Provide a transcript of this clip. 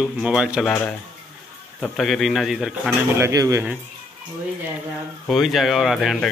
Mobile चला रहा है। तब तक रीना जी इधर खाने में लगे हुए हैं। हो ही जाएगा। हो ही जाएगा और आधे घंटे।